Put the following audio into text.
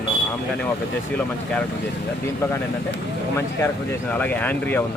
ఆమె కానీ ఒక జెస్సీలో మంచి క్యారెక్టర్ చేసింది. దీంట్లో కానీ ఏంటంటే ఒక మంచి క్యారెక్టర్ చేసింది. అలాగే ఆండ్రియా ఉంది.